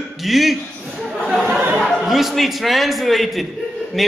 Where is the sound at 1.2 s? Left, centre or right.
Right.